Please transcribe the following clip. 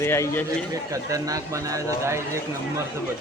આવી ગયા છીએ. ખતરનાક બનાવે છે ગાઈસ, એક નંબર છે બધું.